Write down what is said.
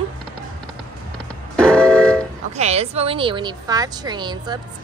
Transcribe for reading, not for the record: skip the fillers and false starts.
Okay, this is what we need. We need 5 trainings. Let's